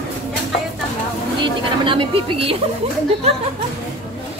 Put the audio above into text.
Hindi ka naman namin pipigilan.